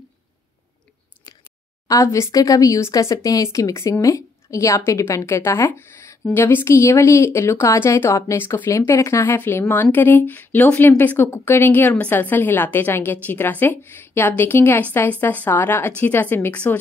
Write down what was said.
आप विस्कर का भी यूज़ कर सकते हैं इसकी मिक्सिंग में, ये आप पे डिपेंड करता है। जब इसकी ये वाली लुक आ जाए तो आपने इसको फ्लेम पे रखना है। फ्लेम ऑन करें, लो फ्लेम पे इसको कुक करेंगे और मुसलसल हिलाते जाएंगे अच्छी तरह से। ये आप देखेंगे आहिस्ता आहिस्ता सारा अच्छी तरह से मिक्स हो।